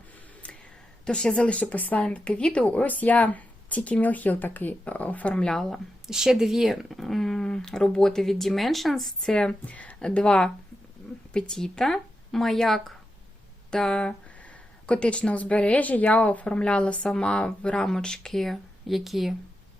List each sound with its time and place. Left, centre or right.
1.0 s speech: centre
2.0 s speech: centre
5.7 s speech: centre